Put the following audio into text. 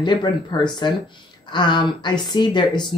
Libran person. I see there is